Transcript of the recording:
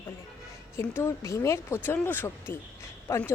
বলে। কিন্তু ভীমের প্রচণ্ড শক্তি।